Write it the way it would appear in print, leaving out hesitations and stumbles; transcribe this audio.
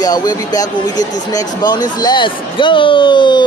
Y'all, we'll be back when we get this next bonus. Let's go.